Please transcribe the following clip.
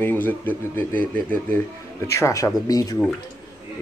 We use the trash of the beetroot.